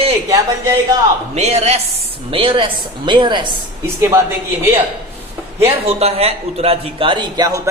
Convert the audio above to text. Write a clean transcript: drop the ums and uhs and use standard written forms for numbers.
क्या बन जाएगा? मेयरेस, मेयरेस, मेयरेस। इसके बाद देखिए हेयर, हेयर होता है उत्तराधिकारी। क्या होता